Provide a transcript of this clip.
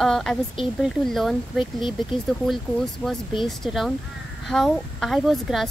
I was able to learn quickly because the whole course was based around how I was